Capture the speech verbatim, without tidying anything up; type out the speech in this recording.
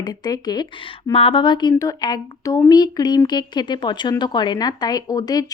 বার্থডেতে কেক। মা বাবা কিন্তু একদমই ক্রিম কেক খেতে পছন্দ করে না, তাই ওদের।